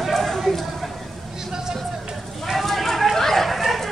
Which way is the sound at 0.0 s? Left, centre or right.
Centre.